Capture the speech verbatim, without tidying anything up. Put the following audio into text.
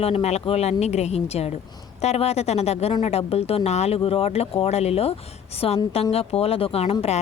మెలకువలన్నీ గ్రహించాడు. తర్వాత తన దగ్గరున్న డబ్బులతో నాలుగు రోడ్ల కూడలిలో సొంతంగా పూల దుకాణం.